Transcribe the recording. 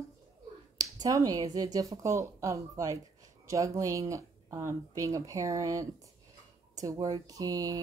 Tell me, is it difficult of like juggling being a parent to working?